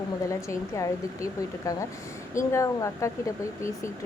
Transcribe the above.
போகும்போதெல்லாம் ஜெயந்தி அழுதுகிட்டே போயிட்டுருக்காங்க. இங்கே அவங்க அக்கா கிட்டே போய் பேசிக்கிட்டு.